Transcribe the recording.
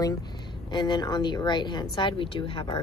And then on the right hand side, we do have our